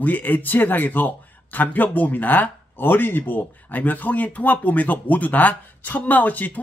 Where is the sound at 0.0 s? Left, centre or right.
Left.